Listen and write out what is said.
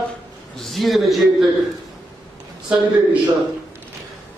Zgjidhjen e gjejmë tek Sali Berisha.